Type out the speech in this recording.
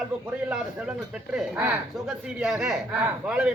குறையில்லாத செல்வங்கள் பெற்று சுகசீவியாக வாழ.